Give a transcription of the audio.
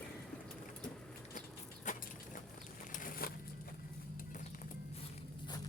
(no speech)